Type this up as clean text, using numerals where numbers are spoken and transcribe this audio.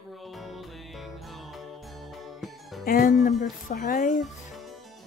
And number 5.